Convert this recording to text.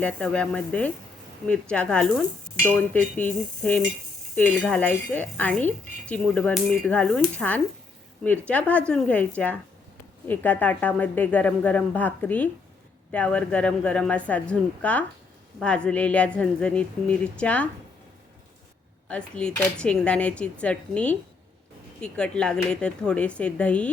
तव्यामध्ये मिरच्या घालून 2 ते 3 थेंब तेल घालायचे आणि चिमूटभर मीठ घालून छान मिरच्या भाजून घ्यायच्या. एका ताटामध्ये गरम गरम भाकरी, त्यावर गरम गरम असा झुणका, भाजलेल्या झणझणीत मिरच्या, असली तर शेंगदाण्याची चटणी, तिखट लागले तर थोडेसे दही.